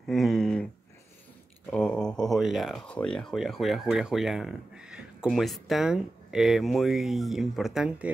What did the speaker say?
Oh, hola, hola, hola, hola, hola, hola. ¿Cómo están? Muy importante.